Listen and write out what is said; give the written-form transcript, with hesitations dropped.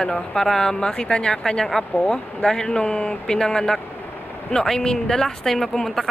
Para makita niya kanyang apo dahil nung pinanganak, no, I mean, the last time na pumunta